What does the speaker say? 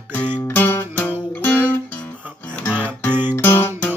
Big bone away. Am I big bone?